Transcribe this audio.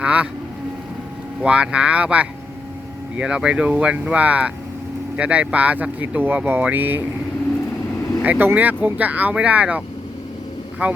อ่ะ กวาดหาเข้าไป เดี๋ยวเราไปดูกันว่า จะได้ปลาสักกี่ตัวบ่อนี้ ไอ้ตรงเนี้ยคงจะเอาไม่ได้หรอก เข้า